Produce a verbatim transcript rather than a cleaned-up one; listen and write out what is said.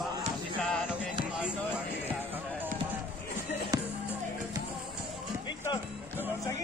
Víctor, lo conseguí.